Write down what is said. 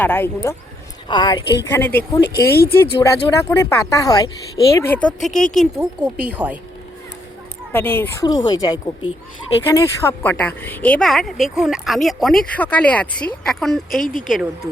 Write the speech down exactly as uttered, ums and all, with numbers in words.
চারা এগুলো। আর এইখানে দেখুন, এই যে জোড়া জোড়া করে পাতা হয়, এর ভেতর থেকেই কিন্তু কপি হয়, মানে শুরু হয়ে যায় কপি এখানে সব কটা। এবার দেখুন, আমি অনেক সকালে আছি, এখন এই দিকে রোদ্দুর।